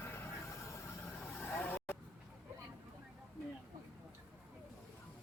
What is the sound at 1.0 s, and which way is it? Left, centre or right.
Vehicle, left.